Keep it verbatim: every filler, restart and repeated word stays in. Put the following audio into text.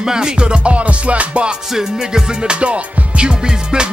Master the art of slap boxing, niggas in the dark. Q B's big.